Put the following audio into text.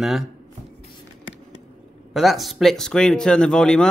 There. But that split screen, turn the volume